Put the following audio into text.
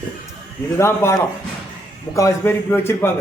இதுதான் பாடம். முக்கால்வாசி பேர் இப்படி வச்சுருப்பாங்க.